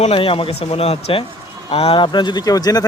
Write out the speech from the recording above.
নাই আমার কাছে মনে হচ্ছে। আর আপনারা যদি কেউ জেনে